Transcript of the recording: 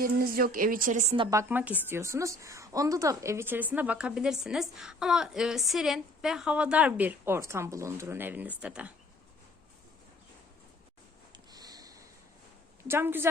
Yeriniz yok, ev içerisinde bakmak istiyorsunuz. Onda da ev içerisinde bakabilirsiniz. Ama serin ve havadar bir ortam bulundurun evinizde de. Cam güzel.